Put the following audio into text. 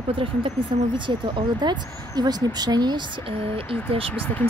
Potrafią tak niesamowicie to oddać i właśnie przenieść i też być takim